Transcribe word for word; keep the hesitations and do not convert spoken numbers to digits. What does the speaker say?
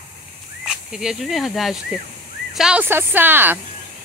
Queria de verdade ter. Tchau, Sassá!